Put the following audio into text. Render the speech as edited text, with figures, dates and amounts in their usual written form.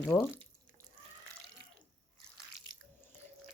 দিব।